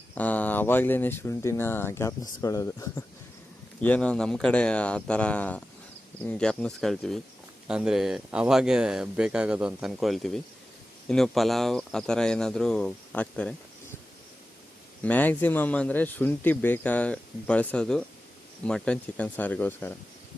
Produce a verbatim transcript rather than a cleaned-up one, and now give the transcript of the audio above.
ಆವಾಗಲೇ ಶುಂಠಿನ ಜ್ಞಾಪಿಸ್ಕೊಳ್ಳೋದು. ಏನೋ ನಮ್ಮ ಕಡೆ ಆ ಥರ ಜ್ಞಾಪಿಸ್ಕೊಳ್ತೀವಿ, ಅಂದರೆ ಅವಾಗೇ ಬೇಕಾಗೋದು ಅಂತ ಅಂದ್ಕೊಳ್ತೀವಿ. ಇನ್ನು ಪಲಾವ್ ಆ ಥರ ಏನಾದರೂ ಹಾಕ್ತಾರೆ. ಮ್ಯಾಕ್ಸಿಮಮ್ ಅಂದರೆ ಶುಂಠಿ ಬೇಕಾ ಬಳಸೋದು ಮಟನ್ ಚಿಕನ್ ಸಾರಿಗೋಸ್ಕರ.